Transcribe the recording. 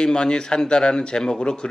머니 산다라는 제목으로.